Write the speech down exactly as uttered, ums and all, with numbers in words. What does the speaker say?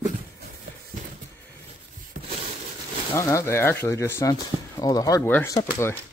Oh no, they actually just sent all the hardware separately.